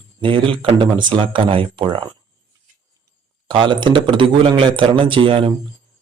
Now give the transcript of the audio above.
നേരിൽ കണ്ട് മനസ്സിലാക്കാനായപ്പോഴാണ്. കാലത്തിന്റെ പ്രതികൂലങ്ങളെ തരണം ചെയ്യാനും.